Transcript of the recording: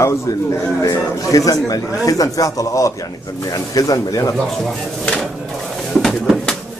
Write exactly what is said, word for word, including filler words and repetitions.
عاوز ال- ال- الخزن ملي- الخزن فيها طلقات، يعني يعني الخزن مليانة طلقات. يعني الخزن.